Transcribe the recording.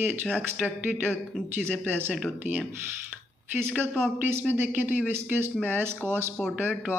जो है एक्सट्रैक्टेड चीज़ें प्रेजेंट होती हैं। फिजिकल प्रॉपर्टीज़ में देखें तो ये viscous mass coarse powder.